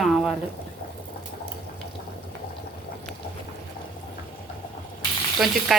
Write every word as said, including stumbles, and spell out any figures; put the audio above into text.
ఆవాలు, కొంచెం.